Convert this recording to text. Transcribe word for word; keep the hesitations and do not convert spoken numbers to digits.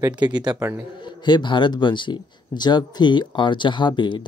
बैठ के गीता पढ़ने। हे भारतवंशी, जब भी और जहाँ भी।